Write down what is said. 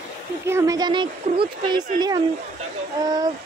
क्योंकि हमें जाना है क्रूज पे, इसलिए हम।